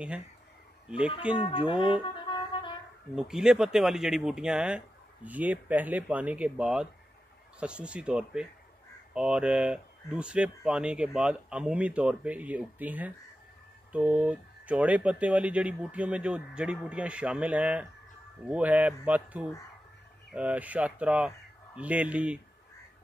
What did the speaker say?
हैं। लेकिन जो नुकीले पत्ते वाली जड़ी बूटियां हैं, ये पहले पानी के बाद ख़ुसूसी तौर पे और दूसरे पानी के बाद अमूमी तौर पे ये उगती हैं। तो चौड़े पत्ते वाली जड़ी बूटियों में जो जड़ी बूटियां शामिल हैं वो है बाथू, शातरा, लेली।